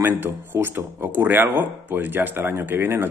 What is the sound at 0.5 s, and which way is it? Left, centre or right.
Speech, right.